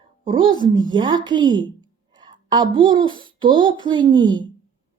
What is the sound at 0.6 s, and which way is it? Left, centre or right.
A woman's voice, centre.